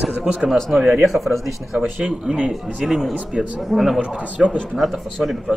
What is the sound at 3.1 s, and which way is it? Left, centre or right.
Speech, right.